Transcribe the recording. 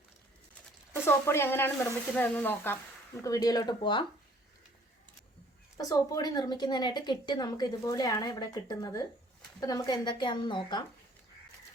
അപ്പോൾ സോപ്പ് പൊടി എങ്ങനെയാണ് നിർമ്മിക്കുന്നതെന്ന് നോക്കാം. നമുക്ക് വീഡിയോയിലോട്ട് പോവാം. അപ്പോൾ സോപ്പ് പൊടി നിർമ്മിക്കുന്നതിനായിട്ട് കിറ്റ് നമുക്ക് ഇതുപോലെയാണ് ഇവിടെ കിട്ടുന്നത്. അപ്പോൾ നമുക്ക് എന്തൊക്കെയാണെന്ന് നോക്കാം.